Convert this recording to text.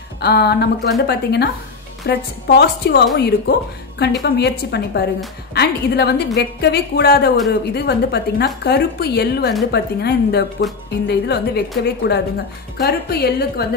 நமக்கு வந்து பார்த்தீங்கன்னா பாசிட்டிவாகவும் இருக்கும். கண்டிப்பாக முயற்சி பண்ணி பாருங்க. அண்ட் இதில் வந்து வைக்கவே கூடாத ஒரு இது வந்து பார்த்தீங்கன்னா கருப்பு எள் வந்து பார்த்தீங்கன்னா இந்த இதில் வந்து வைக்கவே கூடாதுங்க. கருப்பு எள்ளுக்கு வந்து